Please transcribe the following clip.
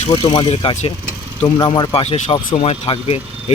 তোমাদের কাছে, তোমরা আমার পাশে সব সময় থাকবে।